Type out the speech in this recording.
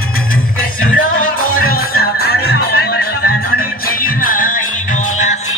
ସୁର।